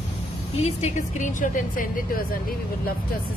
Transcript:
Please take a screenshot and send it to us అండి. We would love to assist.